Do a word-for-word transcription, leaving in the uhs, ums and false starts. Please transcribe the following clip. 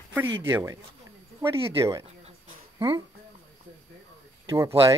What are you doing? What are you doing? Hmm? Do you want to play?